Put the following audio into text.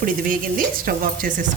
ఇప్పుడు ఇది వేగింది, స్టవ్ ఆఫ్ చేసేసి.